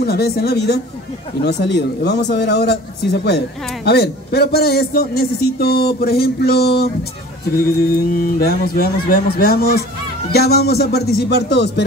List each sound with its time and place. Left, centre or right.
0.0 s a man's voice: left